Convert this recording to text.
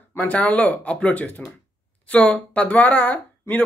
మన ఛానల్లో అప్లోడ్ చేస్తున్నాం. సో తద్వారా మీరు.